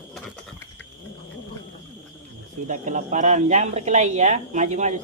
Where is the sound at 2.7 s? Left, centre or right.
Right.